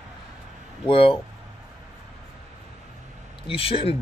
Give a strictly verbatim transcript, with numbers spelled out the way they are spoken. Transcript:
Well, you shouldn't.